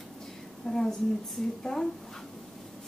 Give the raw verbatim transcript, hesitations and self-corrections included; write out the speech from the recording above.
Разные цвета.